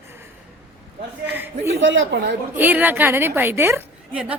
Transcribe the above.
ಈರ್ನ ಕಣನೆ ಬೈದೇರ್. ಎನ್ನ.